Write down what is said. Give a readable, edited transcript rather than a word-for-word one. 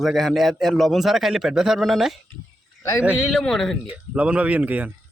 এখন এর লবণ ছাড়া খাইলে পেট ব্যথা হবে না? নাই। মনে হয়। লবণ পাবি কে এখন?